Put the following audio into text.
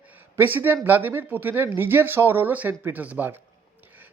President Vladimir পুতিনের নিজের শহর হলো সেন্ট পিটার্সবার্গ।